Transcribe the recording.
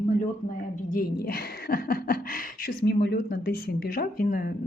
Мимолётное видение. Щось мимолётно десь він біжав, він.